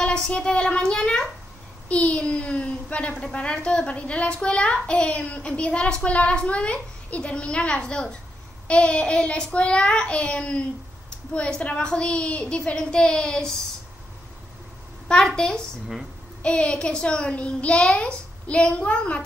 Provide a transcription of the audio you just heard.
A las 7 de la mañana y para preparar todo para ir a la escuela, empieza la escuela a las 9 y termina a las 2. En la escuela pues trabajo diferentes partes que son inglés, lengua,